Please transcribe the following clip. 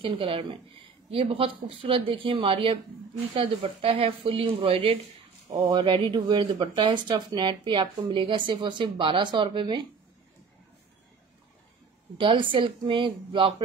Skin colour में। ये बहुत खूबसूरत देखिए मारिया बी का दुपट्टा है, फुली एम्ब्रॉयडेड और ready to where दुपट्टा है। स्टफ नेट पे आपको मिलेगा सिर्फ और सिर्फ 1200 रुपये में। डल सिल्क में ब्लॉक।